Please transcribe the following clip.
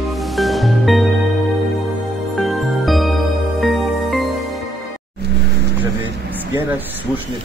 Żeby wspierać słuszny.